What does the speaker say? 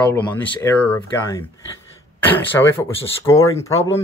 Problem on this era of game. So if it was a scoring problem,